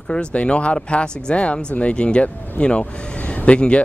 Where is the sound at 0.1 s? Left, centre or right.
Left.